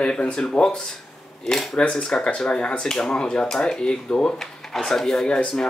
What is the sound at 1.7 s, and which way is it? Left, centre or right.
Speech, left.